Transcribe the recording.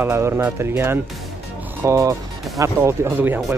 O'rnatilgan. Xo'p, Art 6 yozuvi ham qo'yib.